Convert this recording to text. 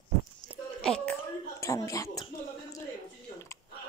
Ecco, cambiato.